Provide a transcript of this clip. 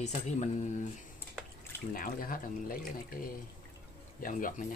Thì sau khi mình nạo nó ra hết rồi, mình lấy cái này cái dao mình gọt này nha.